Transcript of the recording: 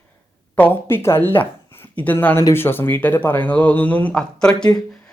Topic അല്ല ഇതെന്നാണ് എന്റെ വിശ്വാസം. വീട്ടുകാർ പറയുന്നതോ അതൊന്നും അത്രയ്ക്ക്.